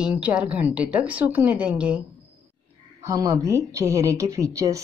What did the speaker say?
3-4 घंटे तक सूखने देंगे। हम अभी चेहरे के फीचर्स।